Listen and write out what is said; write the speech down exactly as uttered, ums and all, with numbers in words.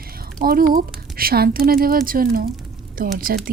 অরূপ সান্ত্বনা দেওয়ার জন্য দরজার দিকে।